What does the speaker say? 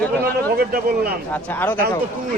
ভোগেরটা বললাম। আচ্ছা, আরো দেখাও।